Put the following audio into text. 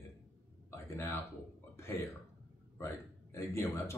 Like an apple, a pear, right? And again, when I talk